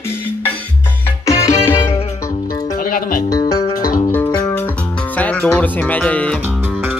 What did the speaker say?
Tá ligado, médio? Isso é duro esse médio aí, mano.